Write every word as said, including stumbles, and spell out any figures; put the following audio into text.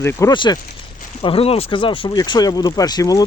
Коротше, агроном сказав, що якщо я буду перший молотити,